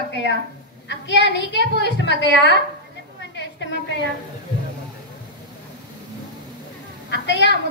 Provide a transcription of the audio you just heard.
అక్కయ్య. అక్కయ్య, నీకే పువ్వు ఇష్టం అక్కయ్య? మల్లెపువ్వు అంటే ఇష్టం అక్కయ్య. అక్కయ్య.